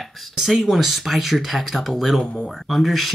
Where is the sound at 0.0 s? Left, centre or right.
Centre.